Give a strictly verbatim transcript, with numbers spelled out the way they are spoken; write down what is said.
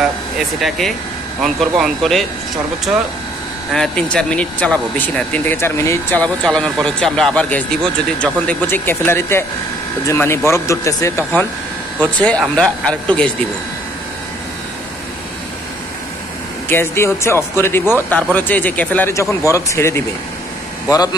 এসিটাকে on করব। On করে সর্বোচ্চ তিন চার মিনিট চালাবো, বেশি না, তিন থেকে চার মিনিট চালাবো। চালানোর পর হচ্ছে আমরা আবার গ্যাস দিব। যদি যখন দেখবো যে ক্যাপিলারিতে মানে বরফ ধরতেছে, তখন হচ্ছে আমরা আরেকটু গ্যাস দিব। গ্যাস দিয়ে হচ্ছে অফ করে দিব। তারপর হচ্ছে এই যে ক্যাপিলারি যখন বরফ ছেড়ে দিবে, বরফ।